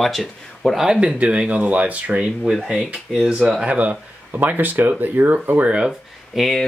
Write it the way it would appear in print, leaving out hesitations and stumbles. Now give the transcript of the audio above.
Watch it. What I've been doing on the live stream with Hank is I have a microscope that you're aware of, and